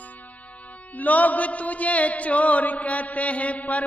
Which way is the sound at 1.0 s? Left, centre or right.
Left.